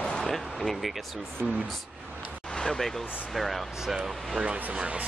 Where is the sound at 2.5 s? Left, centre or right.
Centre.